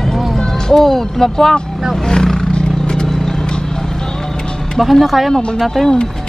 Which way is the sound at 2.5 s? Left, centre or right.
Left.